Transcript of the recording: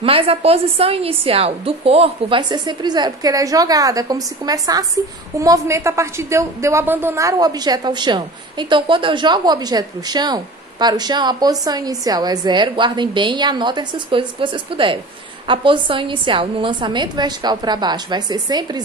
Mas a posição inicial do corpo vai ser sempre zero, porque ele é jogado, é como se começasse o movimento a partir de eu abandonar o objeto ao chão. Então, quando eu jogo o objeto para o chão, a posição inicial é zero. Guardem bem e anotem essas coisas que vocês puderem. A posição inicial no lançamento vertical para baixo vai ser sempre